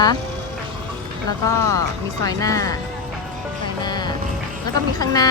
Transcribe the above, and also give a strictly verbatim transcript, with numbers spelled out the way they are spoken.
แล้วก็มีซอยหน้า ซอยหน้า แล้วก็มีข้างหน้า